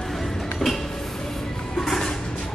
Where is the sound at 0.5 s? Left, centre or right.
Centre.